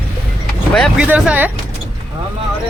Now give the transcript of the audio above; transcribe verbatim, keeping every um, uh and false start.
भाई, आप किधर से आए? हम अरे।